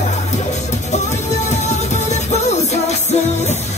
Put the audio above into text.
온 여러분의 부석순.